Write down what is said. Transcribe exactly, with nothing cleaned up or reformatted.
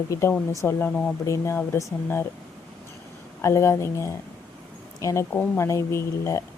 உங்ககிட்ட ஒன்று சொல்லணும் அப்படின்னு அவர் சொன்னார். அழுகாதீங்க, எனக்கும் மனைவி இல்லை.